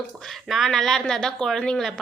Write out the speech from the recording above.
நான் நல்லா இருந்தால் தான் குழந்தைங்கள.